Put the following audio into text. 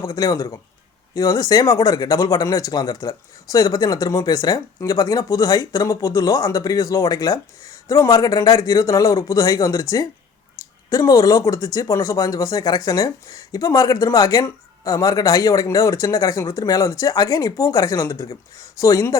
பக்கத்துலேயே வந்திருக்கும். இது வந்து சேமாக கூட இருக்குது, டபுள் பாட்டம்னே வச்சுக்கலாம் அந்த இடத்துல. ஸோ இதை பற்றி நான் திரும்பவும் பேசுகிறேன். இங்கே பார்த்தீங்கன்னா புது ஹை, திரும்ப புது லோ, அந்த ப்ரீவியஸ் லோ உடைக்கல. திரும்ப மார்க்கெட் 2024 ஒரு புது ஹைக்கு வந்துருச்சு. திரும்ப ஒரு லோ கொடுத்துச்சு. போன வருஷம் 15% கரெக்ஷனு. இப்போ மார்க்கெட் திரும்ப அகைன் மார்க்கெட் ஹையை உடைக்க முடியாத ஒரு சின்ன கரெக்ஷன் கொடுத்துட்டு மேலே வந்துச்சு. அகைன் இப்போவும் கரெக்ஷன் வந்துட்டு இருக்கு. ஸோ இந்த